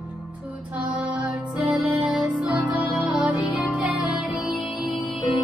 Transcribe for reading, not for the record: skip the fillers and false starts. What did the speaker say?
Դու դարձել ես օտար երգերի։